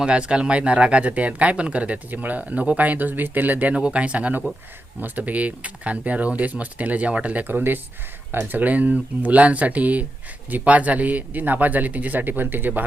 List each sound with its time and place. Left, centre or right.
0.0 s speech: centre
3.8 s speech: centre